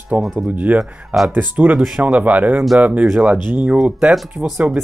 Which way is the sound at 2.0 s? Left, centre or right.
Right.